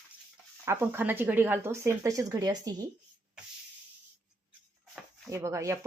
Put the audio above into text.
आपण खणाची घडी घालतो सेम तशीच घडी असती ही. हे बघा, या.